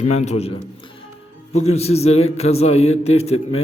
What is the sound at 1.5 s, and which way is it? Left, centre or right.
A man's voice, left.